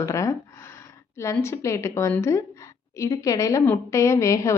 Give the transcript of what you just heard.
சொல்கிறேன். லஞ்ச் பிளேட்டுக்கு வந்து இதுக்கு இடையில முட்டையை வேக.